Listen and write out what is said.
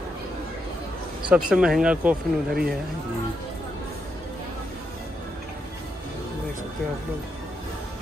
सबसे महंगा कॉफिन उधर ही है, देख सकते हो आप लोग।